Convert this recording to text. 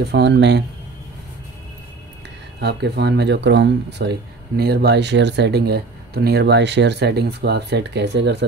Phone में जो Chrome near by share setting है, तो near by share settings को आप सेट कैसे कर सकते।